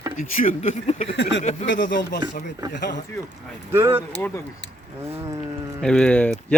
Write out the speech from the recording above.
İçiyorsun dur. Bu kadar da olmaz Samet ya. Yok. Dur. Orada kuş. Evet.